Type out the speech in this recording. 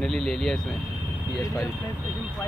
Finally ले लिया इसने PS5।